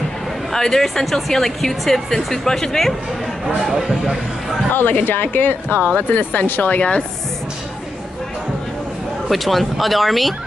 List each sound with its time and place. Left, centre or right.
0.5 s speech: centre
3.4 s speech: centre
5.0 s speech: left
9.3 s speech: centre